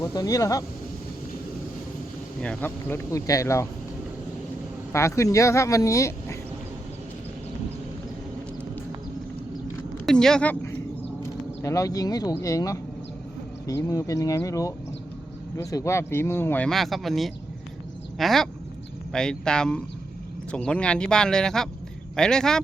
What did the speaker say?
ตัวนี้แหละครับ เนี่ยครับรถคู่ใจเรา ปลาขึ้นเยอะครับวันนี้ ขึ้นเยอะครับ แต่เรายิงไม่ถูกเองเนาะ ฝีมือเป็นยังไงไม่รู้ รู้สึกว่าฝีมือห่วยมากครับวันนี้ นะครับ ไปตาม ส่งผลงานที่บ้านเลยนะครับ ไปเลยครับ